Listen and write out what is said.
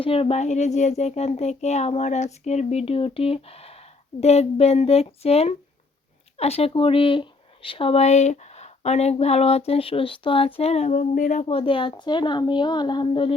দেশের বাইরে যে যেখান থেকে আমার আজকের ভিডিওটি দেখছেন, আশা করি সবাই অনেক ভালো আছেন, সুস্থ আছেন এবং নিরাপদে আছেন। আমিও আলহামদুলিল্লাহ।